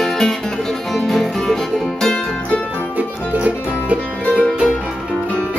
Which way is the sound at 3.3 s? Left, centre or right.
Right.